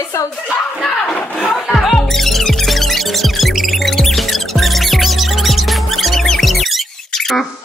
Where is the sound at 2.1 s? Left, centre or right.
Centre.